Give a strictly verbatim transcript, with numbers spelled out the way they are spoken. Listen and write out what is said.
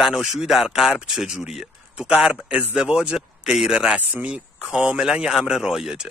زناشویی در غرب چجوریه؟ تو غرب ازدواج غیر رسمی کاملا یه امر رایجه.